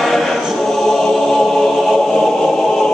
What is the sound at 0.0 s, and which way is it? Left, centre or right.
Choir, centre.